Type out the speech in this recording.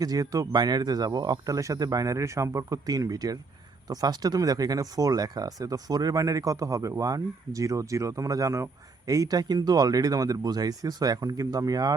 যেহেতু বাইনারিতে যাব, অক্টালের সাথে বাইনারির সম্পর্ক 3 বিটের। তো ফার্স্টে তুমি দেখো এখানে 4 লেখা আছে, তো 4-এর বাইনারি কত হবে? 1 0 0। তোমরা জানো, এইটা কিন্তু অলরেডি তোমাদের বুঝাইছি। সো এখন কিন্তু আমি আর